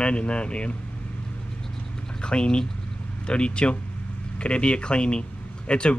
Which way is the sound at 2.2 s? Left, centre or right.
Left.